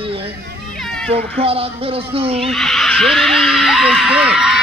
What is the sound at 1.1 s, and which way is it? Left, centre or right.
Speech, right.